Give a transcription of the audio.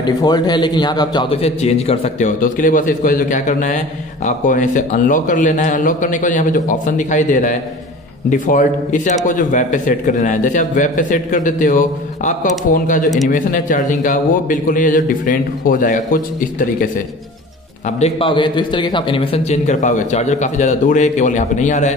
Default है, लेकिन यहाँ पे आप चाहो तो इसे चेंज कर सकते हो। तो उसके लिए बस इसको जो क्या करना है, आपको इसे अनलॉक कर लेना है। अनलॉक करने के बाद यहाँ पे जो ऑप्शन दिखाई दे रहा है डिफ़ॉल्ट, इसे आपको जो वेब पे सेट कर देना है। जैसे आप वेब पे सेट कर देते हो, आपका फ़ोन का जो एनिमेशन है चार्जिंग का वो बिल्कुल ही जो डिफरेंट हो जाएगा, कुछ इस तरीके से आप देख पाओगे। तो इस तरीके से आप एनिमेशन चेंज कर पाओगे। चार्जर काफ़ी ज़्यादा दूर है, केवल यहाँ पे नहीं आ रहा है।